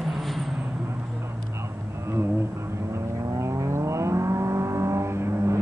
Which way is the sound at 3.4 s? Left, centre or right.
Right.